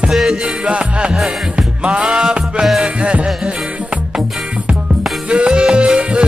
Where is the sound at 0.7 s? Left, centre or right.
Right.